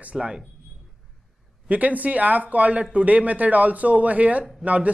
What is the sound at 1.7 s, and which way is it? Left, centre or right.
Speech, right.